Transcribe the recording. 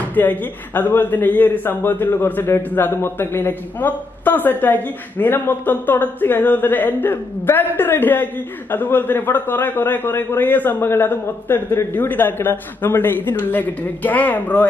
വൃത്തിയാക്കി. അതുപോലെ തന്നെ ഈ ഒരു സംഭവത്തിലുള്ള കുറച്ച് ഡേർട്ട് അത് മൊത്തം ക്ലീൻ ആക്കി, മൊത്തം സെറ്റാക്കി, നിലം മൊത്തം തുടച്ച് കഴിഞ്ഞ തന്നെ എന്റെ ബെഡ് റെഡിയാക്കി. അതുപോലെ തന്നെ ഇവിടെ കുറെ കുറെ കുറെ കുറേ സംഭവങ്ങൾ അത് മൊത്തം എടുത്തൊരു ഡ്യൂട്ടി താക്കണ നമ്മളുടെ ഇതിന്റെ ഉള്ളിലേക്ക് ഇട്ടിട്ട് ഡാം ബ്രോ.